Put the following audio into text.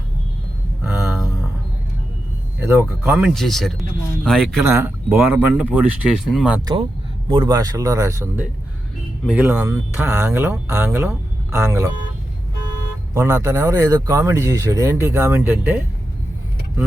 ఏదో ఒక కామెంట్ చేశారు. ఇక్కడ బోరబండ పోలీస్ స్టేషన్ మాత్రం 3 భాషల్లో రాసి ఉంది, మిగిలినంతా ఆంగ్లం ఆంగ్లం ఆంగ్లం. మొన్న అతను ఎవరో ఏదో కామెంట్ చేశాడు. ఏంటి కామెంట్ అంటే,